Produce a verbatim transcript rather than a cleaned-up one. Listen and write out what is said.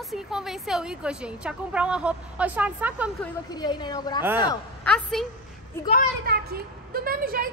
Consegui convencer o Igor, gente, a comprar uma roupa. Ô, Charles, sabe como que o Igor queria ir na inauguração? Ah. Assim, igual ele tá aqui, do mesmo jeito.